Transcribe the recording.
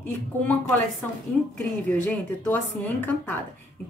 E com uma coleção incrível, gente. Eu tô assim, encantada.